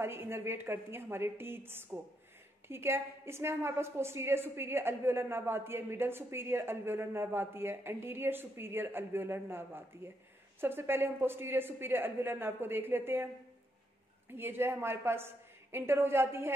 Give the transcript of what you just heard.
सारी इनर्वेट करती हैं हमारे टीथ्स को, ठीक है। इसमें हमारे पास posterior superior alveolar nerve आती है, middle superior alveolar nerve आती है, anterior superior alveolar nerve आती है। सबसे पहले हम posterior superior alveolar nerve को देख लेते हैं। ये जो है हमारे पास इंटर हो जाती है।